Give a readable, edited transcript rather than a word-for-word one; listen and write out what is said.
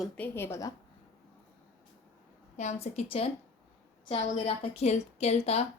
बोलते. हे बघा, हे आमचं किचन. चहा वगैरे आता केलता.